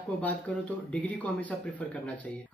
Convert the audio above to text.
आपको बात करूँ तो डिग्री को हमेशा प्रेफर करना चाहिए।